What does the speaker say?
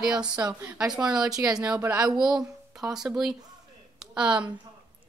So I just want to let you guys know, but I will possibly